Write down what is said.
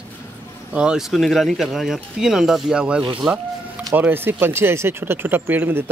इसको निगरानी कर रहा है। यहाँ 3 अंडा दिया हुआ है घोंसला, और ऐसे पंछी ऐसे छोटा छोटा पेड़ में देता।